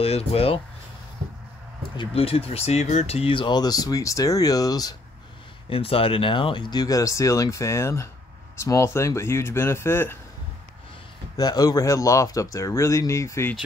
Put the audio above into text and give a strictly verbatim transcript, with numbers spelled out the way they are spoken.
As well. Your Bluetooth receiver to use all the sweet stereos inside and out. You do got a ceiling fan. Small thing, but huge benefit. That overhead loft up there, really neat feature.